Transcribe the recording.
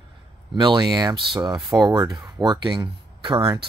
milliamps forward working current.